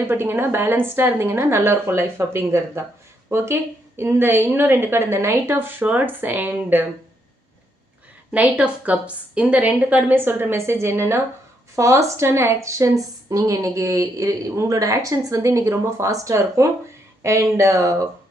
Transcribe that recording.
செயல்பட்டீங்கன்னா, பேலன்ஸ்டாக இருந்தீங்கன்னா நல்லாயிருக்கும் லைஃப் அப்படிங்கிறது தான். ஓகே, இந்த இன்னும் ரெண்டு கார்டு, இந்த Knight of Swords and Knight of Cups, இந்த ரெண்டு கார்டுமே சொல்கிற மெசேஜ் என்னென்னா, ஃபாஸ்டான ஆக்ஷன்ஸ். நீங்கள் இன்றைக்கி உங்களோட ஆக்ஷன்ஸ் வந்து இன்றைக்கி ரொம்ப ஃபாஸ்ட்டாக இருக்கும். அண்ட்